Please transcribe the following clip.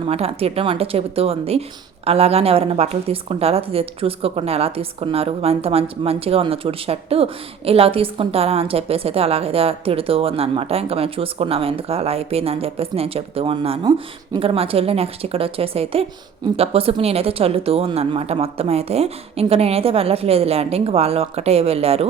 అనమాట. తిట్టడం అంటే చెబుతూ ఉంది, అలాగానే ఎవరైనా బట్టలు తీసుకుంటారా, చూసుకోకుండా ఎలా తీసుకున్నారు, అంత మంచిగా ఉందో చూడు షర్టు, ఇలా తీసుకుంటారా అని చెప్పేసి అయితే అలాగైతే తిడుతూ ఉందన్నమాట. ఇంకా మేము చూసుకున్నాము ఎందుకు అలా అయిపోయింది అని చెప్పేసి నేను చెబుతూ ఉన్నాను. ఇంకా మా చెల్లి నెక్స్ట్ ఇక్కడ వచ్చేసి అయితే ఇంకా పసుపు నేనైతే చల్లుతూ ఉందన్నమాట మొత్తం అయితే. ఇంకా నేనైతే వెళ్ళట్లేదులే అంటే ఇంకా వాళ్ళు ఒక్కటే వెళ్ళారు.